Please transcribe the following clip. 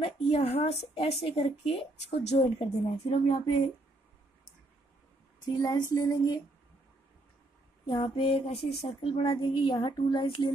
यहाँ से ऐसे करके इसको ज्वाइन कर देना है। फिर हम यहाँ पे 3 लाइंस ले लेंगे, यहाँ पे एक ऐसी सर्कल बना देंगे, यहाँ 2 लाइंस ले।